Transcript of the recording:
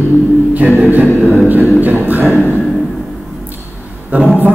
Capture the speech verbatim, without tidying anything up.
qu'elle qu'elle, qu'elle, qu'elle entraîne. D'abord, on va